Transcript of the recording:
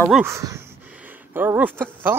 Our roof. Our roof.